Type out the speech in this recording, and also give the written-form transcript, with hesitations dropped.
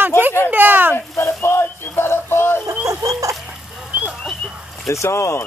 Take him down. You better push. You better push. It's on.